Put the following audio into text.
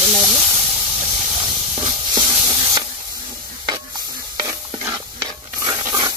ഉണ്ടായിരുന്നു.